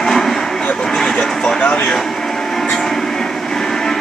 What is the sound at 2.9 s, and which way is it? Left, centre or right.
Train, centre.